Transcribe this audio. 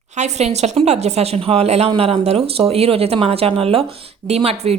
Hi friends, welcome to RJ Fashion Hall. ఎలా ఉన్నారు అందరూ? సో ఈ రోజైతే మన ఛానల్లో డీమార్ట్ వీడియో.